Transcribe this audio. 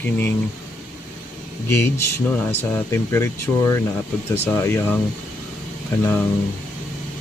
Kining gauge, no, naa sa temperature, naa pod sa iyang kanang.